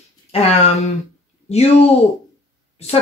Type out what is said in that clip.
You.